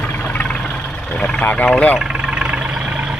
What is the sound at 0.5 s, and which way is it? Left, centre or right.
Vehicle, centre.